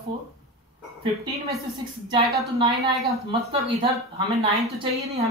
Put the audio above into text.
4, 15 में से 6 जाएगा तो 9 आएगा, मतलब इधर हमें 9 तो चाहिए नहीं,